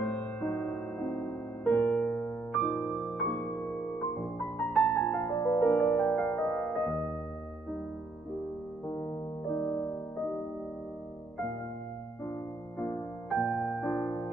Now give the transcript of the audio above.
(no speech)